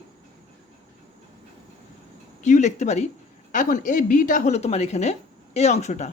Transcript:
Q লিখতে পারি। এখন এই বিটা হলো তোমার এখানে এই অংশটা।